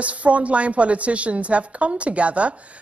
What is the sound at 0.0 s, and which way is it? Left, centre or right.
A woman's voice, right.